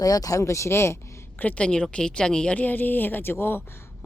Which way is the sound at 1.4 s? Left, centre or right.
Centre.